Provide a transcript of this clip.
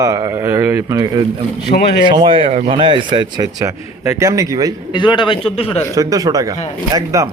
মানে সময় হয়ে সময় ঘনায় আসছে। আচ্ছা আচ্ছা, কেমনি কি ভাই? এই জোড়াটা ভাই 1400 টাকা। 1400 টাকা। হ্যাঁ। একদম।